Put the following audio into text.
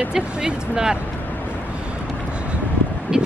Для тех, кто едет в Нарву.